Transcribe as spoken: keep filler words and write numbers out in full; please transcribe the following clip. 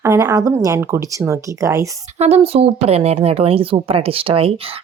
അങ്ങനെ അതും ഞാൻ കുടിച്ചു നോക്കി ഗൈസ്. അതും സൂപ്പർ തന്നെയായിരുന്നു കേട്ടോ. എനിക്ക് സൂപ്പറായിട്ട് ഇഷ്ടമായി.